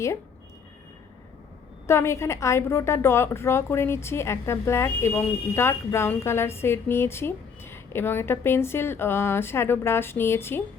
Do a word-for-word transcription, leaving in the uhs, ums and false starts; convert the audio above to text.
তো আমি এখানে আইব্রোটা ড্র করে নিচ্ছি। একটা ব্ল্যাক এবং dark brown colour shade নিয়েছি এবং একটা pencil shadow brush নিয়েছি।